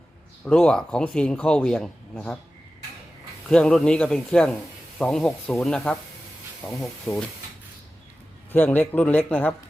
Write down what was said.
รั่วของซีลข้อเหวี่ยงนะครับ เครื่องรุ่นนี้ก็เป็นเครื่อง 260 นะครับ 260 เครื่องเล็กรุ่นเล็กนะครับ